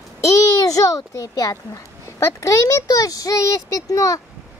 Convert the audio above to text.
И желтые пятна. Под крыльями тоже есть пятно.